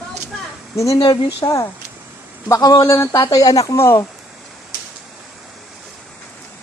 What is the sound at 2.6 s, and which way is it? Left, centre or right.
Speech, left.